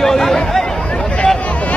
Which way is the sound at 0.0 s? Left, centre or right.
Centre.